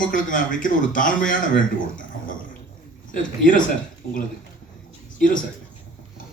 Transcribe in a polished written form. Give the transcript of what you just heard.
மக்களுக்கு நான் வைக்கிற ஒரு தாழ்மையான வேண்டுகோள் தான், அவ்வளோதான். Sir, hero sir, உங்களுக்கு ஹீரோ சார்.